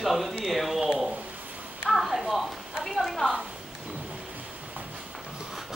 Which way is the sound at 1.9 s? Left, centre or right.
Centre.